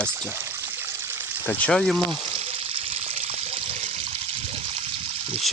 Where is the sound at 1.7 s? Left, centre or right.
Centre.